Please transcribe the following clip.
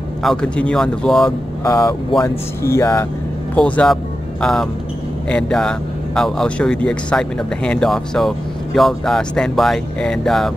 I'll continue on the vlog once he pulls up, and I'll show you the excitement of the handoff. So y'all stand by, and